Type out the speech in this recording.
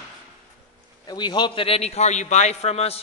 And we hope that any car you buy from us,